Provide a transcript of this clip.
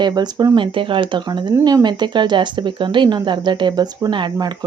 Table spoon ಮೆಂತ್ಯಕಾಳು ತೊಗೊಂಡಿದ್ದೀನಿ. ನೀವು ಮೆಂತ್ಯಕಾಳು ಜಾಸ್ತಿ ಬೇಕಂದರೆ ಇನ್ನೊಂದು ಅರ್ಧ table spoon add ಮಾಡ್ಕೊಳ್ಳಿ.